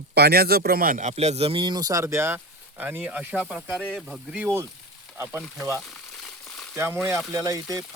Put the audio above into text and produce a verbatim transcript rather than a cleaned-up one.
पाण्याचं प्रमाण आपल्या जमिनीनुसार द्या आणि अशा प्रकारे भगरी ओल आपण ठेवा, त्यामुळे आपल्याला इथे.